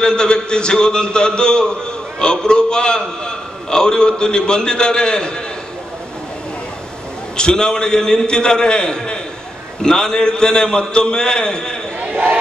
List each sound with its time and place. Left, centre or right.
0.0 s a man's voice: left
7.3 s a man's voice: left
12.1 s a sound: right